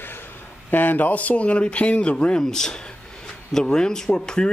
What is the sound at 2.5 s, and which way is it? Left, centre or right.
Speech, centre.